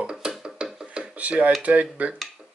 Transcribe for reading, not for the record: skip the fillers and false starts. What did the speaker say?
See, I take the